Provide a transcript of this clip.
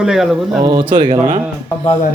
চলে গেল, বুঝলেন? ও চলে গেল না? বাজারে।